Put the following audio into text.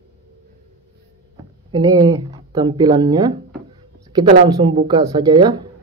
Ini tampilannya. Kita langsung buka saja ya.